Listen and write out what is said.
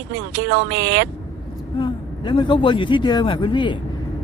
อีก1 กิโลเมตร แล้วมันก็วนอยู่ที่เดิมอ่ะคุณพี่